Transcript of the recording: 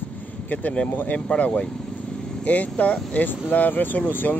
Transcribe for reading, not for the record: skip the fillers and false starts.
Que tenemos en Paraguay. Esta es la resolución.